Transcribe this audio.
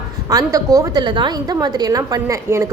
அந்த கோவத்துல தான் இந்த மாதிரி எல்லாம் பண்ணேன். எனக்கு.